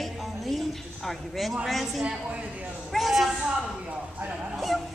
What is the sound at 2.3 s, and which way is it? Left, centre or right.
Speech, right.